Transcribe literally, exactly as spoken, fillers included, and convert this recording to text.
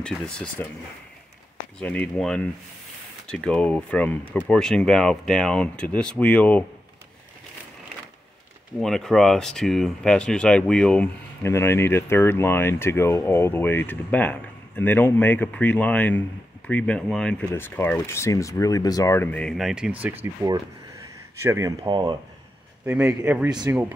To the system, because I need one to go from proportioning valve down to this wheel, one across to passenger side wheel, and then I need a third line to go all the way to the back. And they don't make a pre-line, pre-bent line for this car, which seems really bizarre to me. nineteen sixty-four Chevy Impala. They make every single